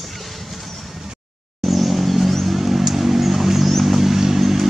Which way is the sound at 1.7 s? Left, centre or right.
Centre.